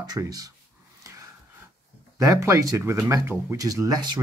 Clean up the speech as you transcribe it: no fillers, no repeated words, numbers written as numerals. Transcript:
Batteries. They're plated with a metal which is less